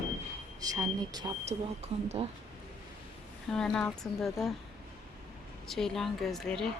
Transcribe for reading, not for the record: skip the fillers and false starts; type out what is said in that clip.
Şenlik yaptı balkonda. Hemen altında da ceylan gözleri.